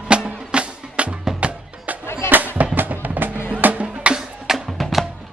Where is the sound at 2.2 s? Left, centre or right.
Right.